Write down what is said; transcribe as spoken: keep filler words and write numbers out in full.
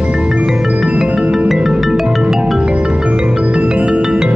(no speech)